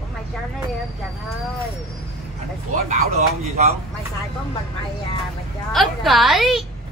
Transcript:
Mày cho nó đi em Trần ơi. Ủa anh Bảo được không gì không? Mày xài có mình mày à, mày cho. Ích kỷ.